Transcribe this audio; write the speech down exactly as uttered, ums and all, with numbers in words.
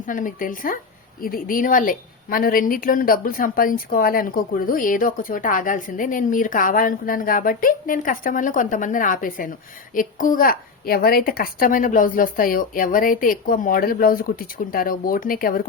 మీకు తెలుసా? ఇది దీనివల్లే మనం రెండిట్లోనూ డబ్బులు సంపాదించుకోవాలి అనుకోకూడదు, ఏదో ఒక చోట ఆగాల్సిందే. నేను మీరు కావాలనుకున్నాను కాబట్టి నేను కస్టమర్లు కొంతమందిని ఆపేశాను. ఎక్కువగా ఎవరైతే కష్టమైన బ్లౌజులు వస్తాయో, ఎవరైతే ఎక్కువ మోడల్ బ్లౌజ్ కుట్టించుకుంటారో, బోట్ నెక్ ఎవరు.